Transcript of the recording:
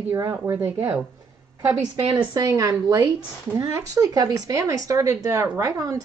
Figure out where they go. Cubbies fan is saying I'm late. No, actually, Cubbies fan, I started right on